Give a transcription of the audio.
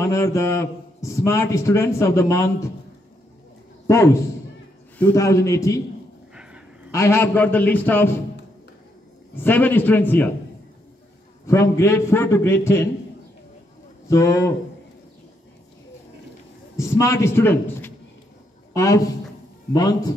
Honor the smart students of the month Poush 2080. I have got the list of 7 students here from grade 4 to grade 10. So, smart student of month